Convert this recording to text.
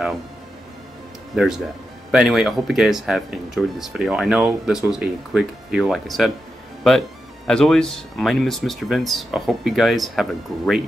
There's that. But anyway, I hope you guys have enjoyed this video. I know this was a quick video, like I said, but as always, my name is Mr. Vintz. I hope you guys have a great